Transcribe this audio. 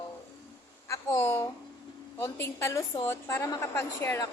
Ako, konting palusot para makapag-share ako.